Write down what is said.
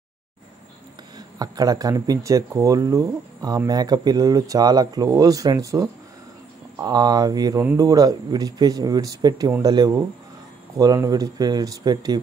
అక్కడ కనిపించే కోళ్ళు, ఆ మేక పిల్లలు చాలా క్లోజ్ ఫ్రెండ్స్. అవి రెండు కూడా విడిచిపెట్టి ఉండలేవు. కోళ్ళను విడిచిపెట్టి.